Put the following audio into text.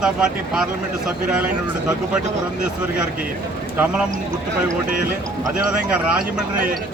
Party parliament సభ్యురాలైనటువంటి Daggubati Purandeswari గారికి కమలం గుర్తుపై ఓటేయాలి. అదేవిధంగా రాజమండ్రి